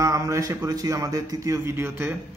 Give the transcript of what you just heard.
আমরা এসে পড়েছি আমাদের তৃতীয় ভিডিওতে।